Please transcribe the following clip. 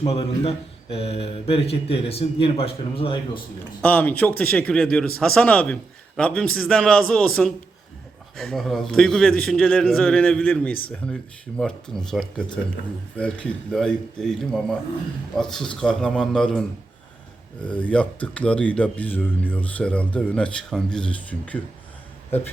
Çalışmalarında bereketli eylesin. Yeni başkanımıza hayırlı olsun diyoruz. Amin. Çok teşekkür ediyoruz. Hasan abim, Rabbim sizden razı olsun. Allah razı olsun. Duygu ve düşüncelerinizi öğrenebilir miyiz? Beni şımarttınız hakikaten. Belki layık değilim ama atsız kahramanların yaptıklarıyla biz övünüyoruz herhalde. Öne çıkan biziz çünkü. Hep.